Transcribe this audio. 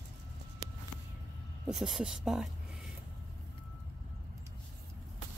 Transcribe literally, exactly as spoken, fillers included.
Was this the spot?